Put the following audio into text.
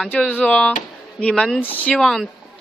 就是说，你们希望。